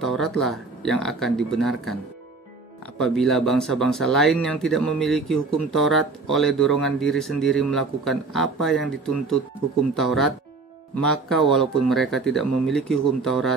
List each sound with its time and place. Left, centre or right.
0.0 s speech: centre
3.0 s speech: centre